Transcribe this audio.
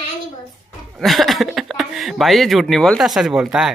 भाई ये झूठ नहीं बोलता, सच बोलता है।